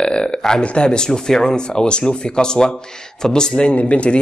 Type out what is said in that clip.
عاملتها بأسلوب فيه عنف أو أسلوب فيه قسوة، فتبص تلاقي ان البنت دي.